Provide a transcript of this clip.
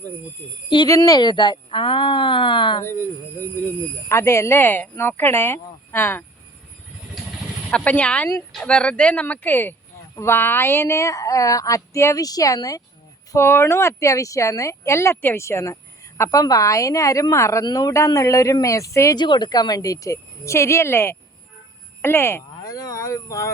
ഇരുന്നെഴുതാൻ. ആ, അതെ അല്ലേ? നോക്കണേ. ആ, അപ്പൊ ഞാൻ വെറുതെ നമുക്ക് വായന അത്യാവശ്യമാണ്, ഫോണും അത്യാവശ്യമാണ്, എല്ലാം അത്യാവശ്യമാണ്. അപ്പം വായന ആരും മറന്നൂടാന്നുള്ളൊരു മെസ്സേജ് കൊടുക്കാൻ വേണ്ടിയിട്ട്, ശരിയല്ലേ? അല്ലേ? വായന.